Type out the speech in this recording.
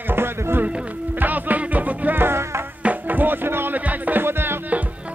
And the group. And also we do for Karen, Porch and all the gangs, say what now?